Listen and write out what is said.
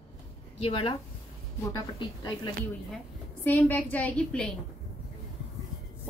ये वाला गोटा पट्टी टाइप लगी हुई है। सेम बैक जाएगी प्लेन।